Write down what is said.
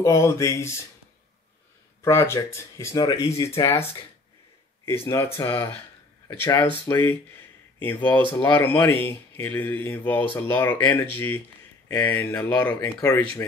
All these projects, it's not an easy task. It's not a child's play. It involves a lot of money. It involves a lot of energy and a lot of encouragement.